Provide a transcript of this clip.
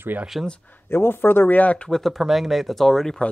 Reactions, it will further react with the permanganate that's already present.